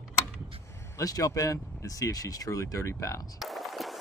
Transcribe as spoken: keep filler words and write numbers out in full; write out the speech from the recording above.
Let's jump in and see if she's truly thirty pounds.